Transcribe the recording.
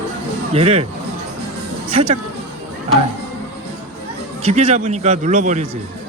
얘를 살짝 깊게 잡으니까 눌러버리지.